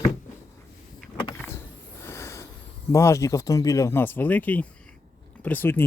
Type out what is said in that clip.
Багажник автомобіля в нас великий, присутній.